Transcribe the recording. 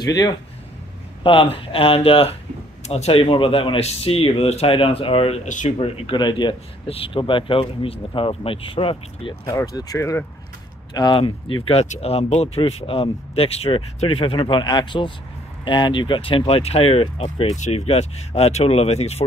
Video. I'll tell you more about that when I see you, but those tie downs are a super good idea. Let's just go back out. I'm using the power of my truck to get power to the trailer. You've got bulletproof Dexter 3,500 pound axles, and you've got 10-ply tire upgrades. So you've got a total of, I think it's